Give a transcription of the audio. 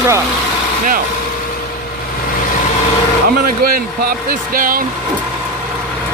Truck. Now, I'm gonna go ahead and pop this down.